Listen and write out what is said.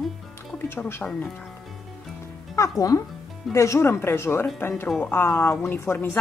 Cu picioruș alunecat. Acum, de jur împrejur, pentru a uniformiza